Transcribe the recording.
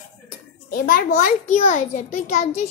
এবার বল কি হয়েছে, তুই কাঁদছিস?